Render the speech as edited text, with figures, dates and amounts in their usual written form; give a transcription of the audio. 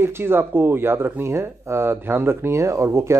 एक चीज़ आपको याद रखनी है, ध्यान रखनी है, और वो क्या।